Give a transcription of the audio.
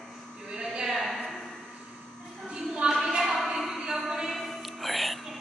Do it again. Do you want me to help you through the opening? We're in.